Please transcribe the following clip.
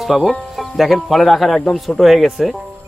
পাবো। দেখেন ফলের আকার একদম ছোট হয়ে গেছে।